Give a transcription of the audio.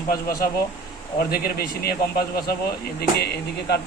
Compass বসাবো, অর্ধেকের বেশি নিয়ে কম্পাস বসাবো, এদিকে এদিকে কাটবো।